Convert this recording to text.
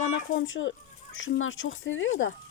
Bana komşu şunlar çok seviyor da.